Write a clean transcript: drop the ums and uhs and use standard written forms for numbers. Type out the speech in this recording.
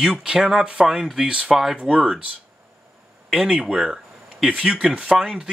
You cannot find these 5 words anywhere. If you can find